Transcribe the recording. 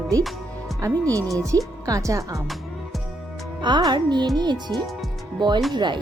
আমি নিয়ে নিয়েছি কাঁচা আম, আর নিয়ে নিয়েছি বয়েলড রাইস।